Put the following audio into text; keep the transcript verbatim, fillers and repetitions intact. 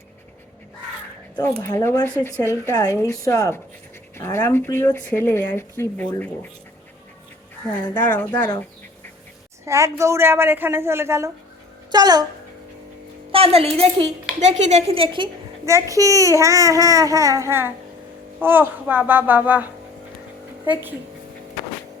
তো ভালোবাসে ছেলেটা, এইসব আরামপ্রিয় ছেলে, আর কি বলবো। হ্যাঁ দাঁড়াও দাঁড়াও, এক দৌড়ে আবার এখানে চলে গেল। চলো তাড়াতাড়ি দেখি দেখি দেখি দেখি দেখি। হ্যাঁ হ্যাঁ হ্যাঁ হ্যাঁ, ওহ বাবা বাবা, দেখি।